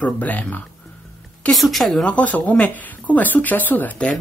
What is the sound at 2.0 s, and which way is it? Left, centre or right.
Speech, left.